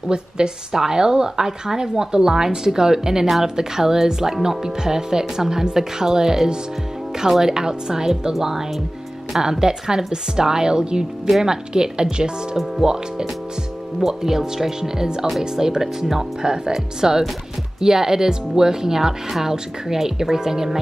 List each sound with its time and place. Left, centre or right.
0.1 s speech: centre
11.2 s speech: centre
11.7 s speech: centre